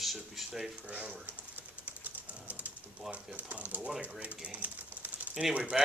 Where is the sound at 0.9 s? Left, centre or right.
Right.